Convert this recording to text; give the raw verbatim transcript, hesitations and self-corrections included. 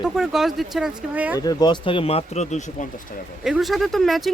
কত করে গজ দিচ্ছেন আজকে ভাইয়া? এটার গজ থাকে মাত্র দুইশো পঞ্চাশ টাকা করে। এগুলোর সাথে তো ম্যাচিং।